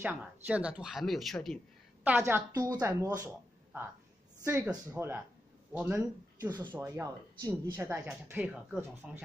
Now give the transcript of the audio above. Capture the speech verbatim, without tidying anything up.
向啊，现在都还没有确定，大家都在摸索啊。这个时候呢，我们就是说要尽一切代价去配合各种方向。